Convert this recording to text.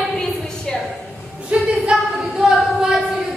Прізвище. Вжити заходи до евакуації.